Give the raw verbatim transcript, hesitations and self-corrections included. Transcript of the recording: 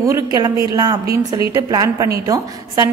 ஊருக்கு கிளம்பிடலாம் அப்படின்னு சொல்லிட்டு பிளான் பண்ணிட்டோம். சண்டே.